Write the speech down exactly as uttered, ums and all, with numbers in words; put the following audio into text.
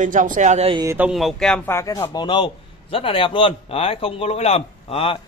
Bên trong xe thì tông màu kem pha kết hợp màu nâu, rất là đẹp luôn. Đấy, không có lỗi lầm. Đấy.